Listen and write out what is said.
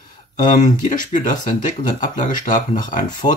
Jeder Spieler darf sein Deck und sein Ablagestapel nach einem